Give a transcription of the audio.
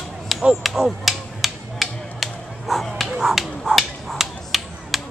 Oh, oh.